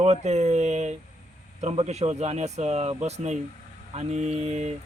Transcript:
ते त्र्यंबकेश्वर जाण्यास बस नाही आणि.